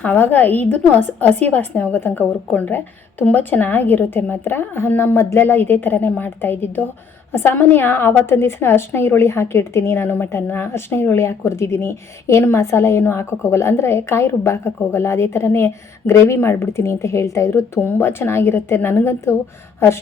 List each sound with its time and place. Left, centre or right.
0.0 s a woman's voice: left
17.7 s a woman's voice: left